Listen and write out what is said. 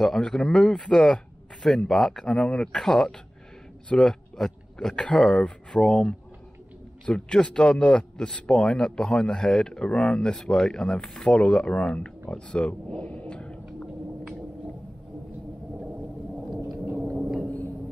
So I'm just going to move the fin back, and I'm going to cut sort of a curve from sort of just on the spine up behind the head around this way, and then follow that around like so.